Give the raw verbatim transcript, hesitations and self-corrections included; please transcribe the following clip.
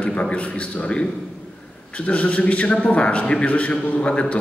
Papież w historii, czy też rzeczywiście na poważnie bierze się pod uwagę to,